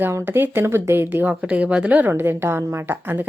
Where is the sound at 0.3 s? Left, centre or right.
Right.